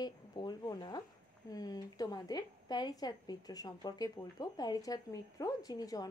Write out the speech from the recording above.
বলবো না, তোমাদের প্যারীচাঁদ মিত্র সম্পর্কে বলবো। প্যারীচাঁদ মিত্র যিনি জন্ম